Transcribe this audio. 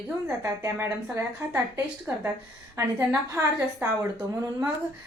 घेऊन जातात. त्या मॅडम सगळ्या खातात, टेस्ट करतात आणि त्यांना फार जास्त आवडतो. म्हणून मग.